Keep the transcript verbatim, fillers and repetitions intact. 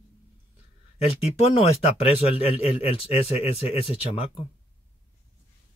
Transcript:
El tipo no está preso, el, el, el, el- ese, ese, ese chamaco.